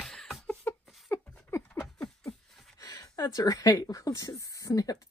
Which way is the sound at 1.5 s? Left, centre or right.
Left.